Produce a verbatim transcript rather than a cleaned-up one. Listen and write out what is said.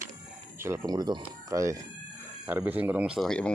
Cellphone ko dito kay harvesting ko ng musta ibang.